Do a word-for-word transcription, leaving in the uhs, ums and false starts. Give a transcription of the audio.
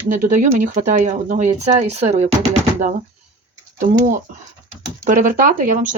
не додаю, мені вистачає одного яйця і сиру, якого я там дала. Тому перевертати я вам ще.